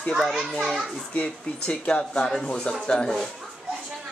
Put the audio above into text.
के बारे में, इसके पीछे क्या कारण हो सकता है?